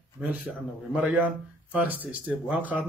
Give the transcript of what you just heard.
Meel fiicanna way marayaan. First step waan qaadnay.